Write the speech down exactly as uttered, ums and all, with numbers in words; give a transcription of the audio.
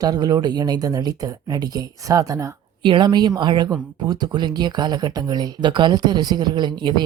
ஸ்டார்களோடு இணைந்து நடித்த நடிகை சாதனா. இளமையும் அழகும் பூத்து குலுங்கிய காலகட்டங்களில் இந்த காலத்து ரசிகர்களின் இதய.